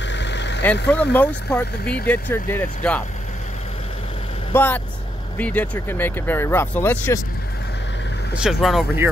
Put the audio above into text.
And for the most part, the V-Ditcher did its job. But V-Ditcher can make it very rough. So let's just run over here.